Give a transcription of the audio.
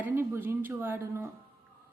హరిని భుజించువాడును.